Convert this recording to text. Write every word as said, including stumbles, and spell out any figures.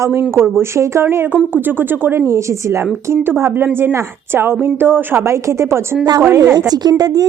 Chowmein করব, সেই কারণে এরকম কুচো কুচো করে নিয়ে এসেছিলাম। কিন্তু ভাবলাম যে না, চাউমিন তো সবাই খেতে পছন্দ করে না, চিকেনটা দিয়ে।